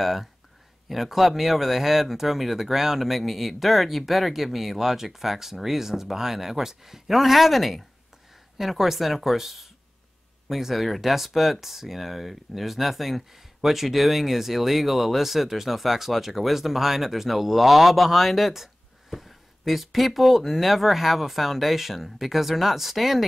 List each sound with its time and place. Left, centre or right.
0.0 s speech: centre